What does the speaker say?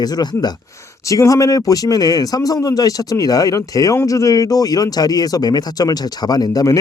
매수를 한다. 지금 화면을 보시면은 삼성전자의 차트입니다. 이런 대형주들도 이런 자리에서 매매 타점을 잘 잡아낸다면은